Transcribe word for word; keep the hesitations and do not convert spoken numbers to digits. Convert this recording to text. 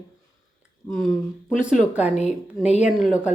పులుసులో కానీ నెయ్యి అన్నంలో.